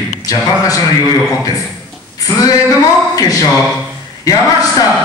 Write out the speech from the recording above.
ジャパンナショナルヨーヨーコンテスト 2A 部門決勝、山下。